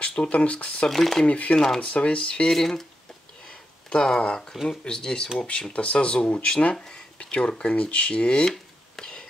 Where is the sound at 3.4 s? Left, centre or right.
Centre.